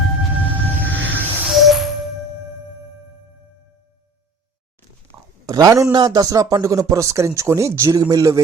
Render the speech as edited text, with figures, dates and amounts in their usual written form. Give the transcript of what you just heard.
రానున్న దసరా పండుగను పురస్కరించుకుని జీలుగుమిల్లిలో.